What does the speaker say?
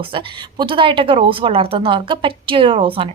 പുതുതായിട്ടൊക്കെ rose വളർത്തുന്നവർക്ക് പറ്റിയൊരു റോസാണ്.